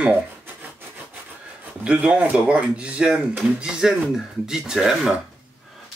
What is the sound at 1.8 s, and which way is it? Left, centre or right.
Speech, centre.